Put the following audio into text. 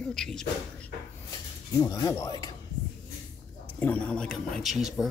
Your cheeseburgers. You know what I like? You know what I like on my cheeseburger?